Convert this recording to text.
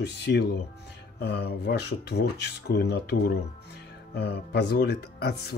Силу, вашу творческую натуру, позволит